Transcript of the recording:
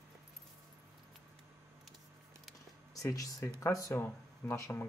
Все часы Casio в нашем